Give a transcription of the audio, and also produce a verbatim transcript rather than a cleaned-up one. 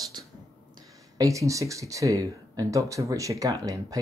eighteen sixty-two, and Doctor Richard Gatlin.